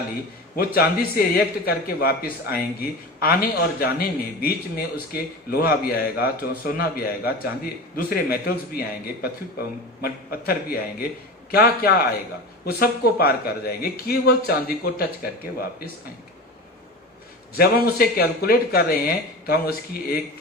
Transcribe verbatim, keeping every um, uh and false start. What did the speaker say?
वो चांदी से रिएक्ट करके वापस आएंगी। आने और जाने में बीच में उसके लोहा भी आएगा, सोना भी आएगा, चांदी, दूसरे मेटल्स भी आएंगे, पत्थर पत्थर भी आएंगे, क्या क्या आएगा, वो सबको पार कर जाएंगे, केवल चांदी को टच करके वापस आएंगे। जब हम उसे कैलकुलेट कर रहे हैं तो हम उसकी एक।